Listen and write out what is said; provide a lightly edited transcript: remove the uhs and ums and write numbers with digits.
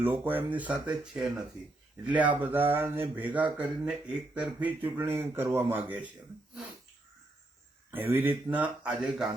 લોકો એમની સાથે છે નથી, એટલે આ બધાને ભેગા કરીને એકતરફી ચૂંટણી કરવા માગે છે. એવી રીતના આજે.